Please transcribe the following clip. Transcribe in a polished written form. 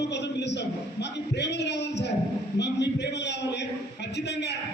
కోసం పిలుస్తాం. మాకు ఈ ప్రేమలు కావాలి సార్, మాకు మీ ప్రేమలు కావాలి ఖచ్చితంగా.